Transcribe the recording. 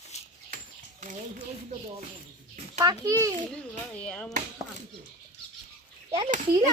পাখি।